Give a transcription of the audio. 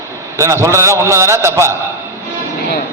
இல்லை, நான் சொல்றதெல்லாம் உண்மைதானா தப்பா?